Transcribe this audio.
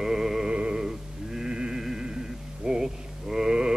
Ti sospetto.